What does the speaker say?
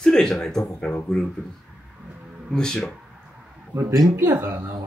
失礼じゃない、どこかのグループに。むしろ。俺便秘やからな。